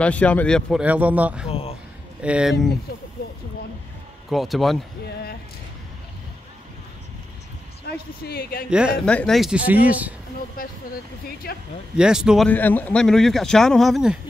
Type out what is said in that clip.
Miss you, I'm at the airport earlier than that. Oh. Picks up at 12:45. 12:45. Yeah. Nice to see you again. Yeah, nice to see you. And all the best for the future. Yes, no worries. And let me know, you've got a channel, haven't you?